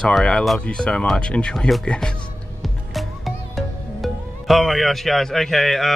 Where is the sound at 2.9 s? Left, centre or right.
Centre.